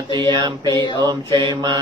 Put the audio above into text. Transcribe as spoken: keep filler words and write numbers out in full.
ติยัมปิโอมเจมา